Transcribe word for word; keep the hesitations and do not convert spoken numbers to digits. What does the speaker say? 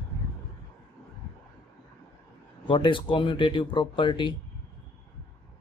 What is commutative property?